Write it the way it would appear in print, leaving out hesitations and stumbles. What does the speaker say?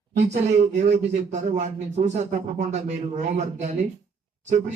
టీచర్లు ఏవైతే చెప్తారో వాటిని చూసా తప్పకుండా మీరు హోంవర్క్ కానీ చెప్పి.